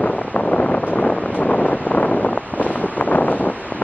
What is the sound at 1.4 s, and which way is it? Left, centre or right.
Wind noise, left.